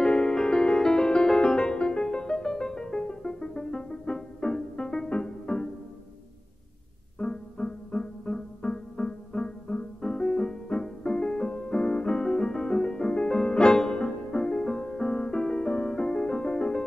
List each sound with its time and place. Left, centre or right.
0.0 s music: left
7.2 s music: left